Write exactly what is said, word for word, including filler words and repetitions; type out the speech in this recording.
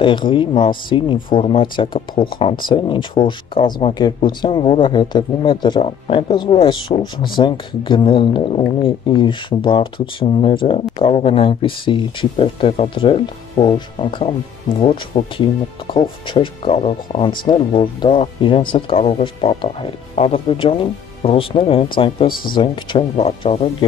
տեղի մասին ինֆորմացիա կփոխանցեն ինչ-որ կազմակերպության, որը հետևում է դրան։ Այնպես որ այսօր զենք գնելն էլ ունի իր բարդությունները, կարող են այնպիսի չիպեր տեղադրել, որ անգամ ոչ ոքի մտքով չէր կարող անցնել, որ դա իրենց հետ կարող էր պատահել։ Ադրբեջանին ռուսները հենց այնպես զենք չեն վաճառել։